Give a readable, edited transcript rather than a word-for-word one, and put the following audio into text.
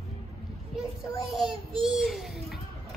You're so heavy.